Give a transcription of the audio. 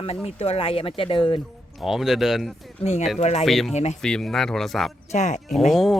มันมีตัวไรอะมันจะเดิน อ๋อ มันจะเดิน นี่ไงตัวไร ฟิล์ม เห็นไหม ฟิล์มหน้าโทรศัพท์ ใช่เห็นไหม โอ้